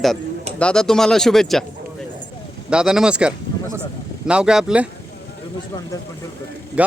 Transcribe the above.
दादा, तुम्हाला शुभेच्छा. दादा नमस्कार. नाव काय आपलं? रमेश भानुदास भंडलकर. गाव?